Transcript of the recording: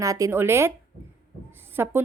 Natin ulit. Sa